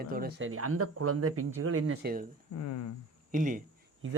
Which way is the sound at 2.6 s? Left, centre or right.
Left.